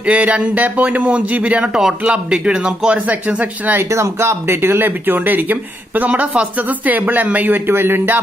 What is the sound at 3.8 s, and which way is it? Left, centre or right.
Speech, right.